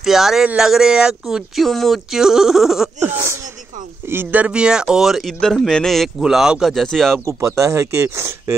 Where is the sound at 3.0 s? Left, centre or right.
Right; by 6.7 s centre.